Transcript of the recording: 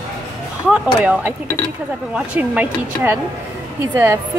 Hot oil. I think it's because I've been watching Mikey Chen. He's a food